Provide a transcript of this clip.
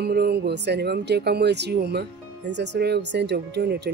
Bamulongoosa ne bamuteekamu ekyuma, ensasulayo obusente obutonotono.